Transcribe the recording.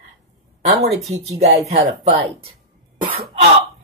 I'm going to teach you guys how to fight. Oh!